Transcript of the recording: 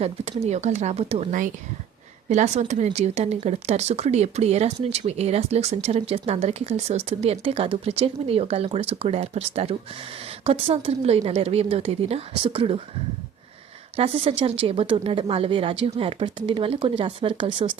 అద్భుతమైన యోగాలు రాబోతూ ఉన్నాయి. విలాసవంతమైన జీవితాన్ని గడుపుతారు. శుక్రుడు ఎప్పుడు ఏ రాశి నుంచి ఏ రాశిలోకి సంచారం చేస్తున్నా అందరికీ కలిసి వస్తుంది. అంతేకాదు, ప్రత్యేకమైన యోగాలను కూడా శుక్రుడు ఏర్పరుస్తారు. కొత్త సంవత్సరంలో ఈ నెల 28వ తేదీన శుక్రుడు రాశి సంచారం చేయబోతున్నాడు. మాలవీయ రాజయోగం ఏర్పడుతుంది. దీనివల్ల కొన్ని రాశి వారికి కలిసి వస్తుంది.